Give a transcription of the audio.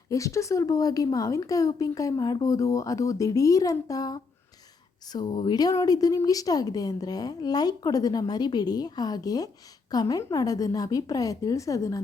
ಎಷ್ಟು ಸುಲಭವಾಗಿ ಮಾವಿನಕಾಯಿ ಉಪ್ಪಿನಕಾಯಿ ಮಾಡ್ಬೋದು, ಅದು ದಿಢೀರಂತ. ಸೊ ವಿಡಿಯೋ ನೋಡಿದ್ದು ನಿಮ್ಗೆ ಇಷ್ಟ ಆಗಿದೆ ಅಂದರೆ ಲೈಕ್ ಕೊಡೋದನ್ನು ಮರಿಬೇಡಿ, ಹಾಗೆ ಕಮೆಂಟ್ ಮಾಡೋದನ್ನು, ಅಭಿಪ್ರಾಯ ತಿಳಿಸೋದನ್ನು.